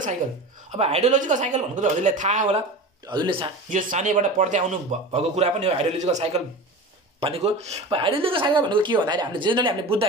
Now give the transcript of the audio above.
Cycle. अब hydrological cycle भनेको त हजुरलाई थाहा होला, हजुरले यो सानैबाट पढ्दै आउनु भएको कुरा पनि हो हाइड्रोलोजिकल साइकल भनेको। अब हाइड्रोलोजिकल साइकल भनेको के हो भन्दाखेरि हामीले जेनरली हामीले बुझ्दा।